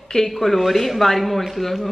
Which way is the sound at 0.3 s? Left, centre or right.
Centre.